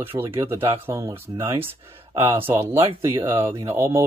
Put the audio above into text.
Looks really good. The Diaclone looks nice. So I like the you know,